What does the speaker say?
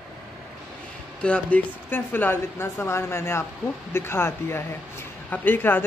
तो आप देख सकते हैं फ़िलहाल इतना सामान मैंने आपको दिखा दिया है। आप एक राधा।